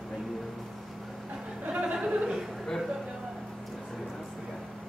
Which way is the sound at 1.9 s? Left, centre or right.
Centre.